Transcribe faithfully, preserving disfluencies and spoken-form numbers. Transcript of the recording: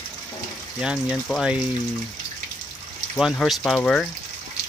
Yan, yan po ay one horsepower.